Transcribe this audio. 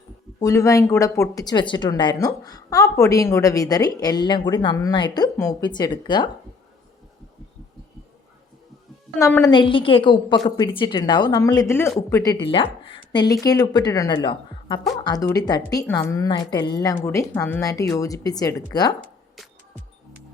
ഉലുവയും കൂടെ പൊട്ടിച്ച് വെച്ചിട്ടുണ്ടായിരുന്നു. ആ പൊടിയും കൂടെ വിതറി എല്ലാം കൂടി നന്നായിട്ട് മൂപ്പിച്ചെടുക്കുക. നമ്മുടെ നെല്ലിക്കയൊക്കെ ഉപ്പൊക്കെ പിടിച്ചിട്ടുണ്ടാവും. നമ്മളിതിൽ ഉപ്പിട്ടിട്ടില്ല, നെല്ലിക്കയിൽ ഉപ്പിട്ടിട്ടുണ്ടല്ലോ. അപ്പോൾ അതുകൂടി തട്ടി നന്നായിട്ട് എല്ലാം കൂടി നന്നായിട്ട് യോജിപ്പിച്ചെടുക്കുക.